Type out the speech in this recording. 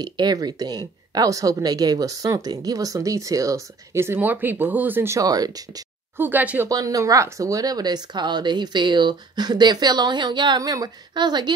Everything. I was hoping they gave us something. Give us some details. Is it more people? Who's in charge? Who got you up under the rocks or whatever that's called that he fell, that fell on him? Y'all remember? I was like,